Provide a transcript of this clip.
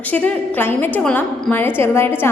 പക്ഷേ ഇത് ക്ലൈമറ്റ് കൊള്ളാം. മഴ ചെറുതായിട്ട്.